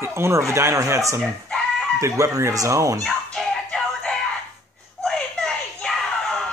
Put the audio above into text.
The owner of the diner had some big weaponry of his own. You can't do this! We made you!